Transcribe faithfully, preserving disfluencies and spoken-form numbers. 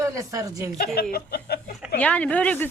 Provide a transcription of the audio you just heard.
Öyle sarı cevizde. Yani böyle güzel.